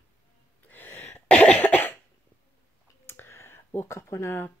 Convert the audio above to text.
Woke up on a